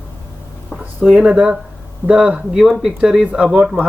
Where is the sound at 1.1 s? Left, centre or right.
Centre.